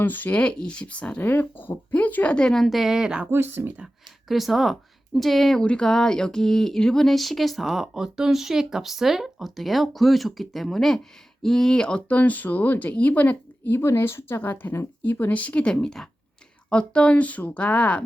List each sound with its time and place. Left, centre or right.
0.0 s speech: left
1.3 s speech: left; by 3.2 s centre
3.2 s speech: right
4.3 s speech: centre